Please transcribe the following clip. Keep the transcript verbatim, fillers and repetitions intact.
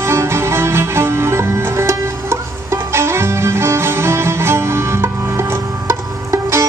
(no speech)